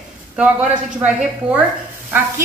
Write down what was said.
Então agora a gente vai repor. Aqui.